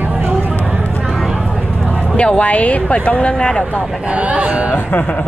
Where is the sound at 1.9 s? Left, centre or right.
Left.